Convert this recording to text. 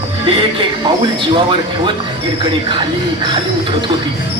एक एक पाऊल जीवावर ठेवत हिरकणी खाली खाली उतरत होती.